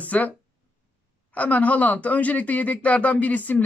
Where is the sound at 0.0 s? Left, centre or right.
Left.